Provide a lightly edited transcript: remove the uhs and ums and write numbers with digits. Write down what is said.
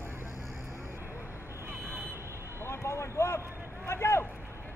Come on, forward, go up. Maju.